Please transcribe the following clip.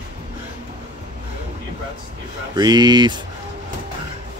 Deep breaths, deep breaths. Breathe.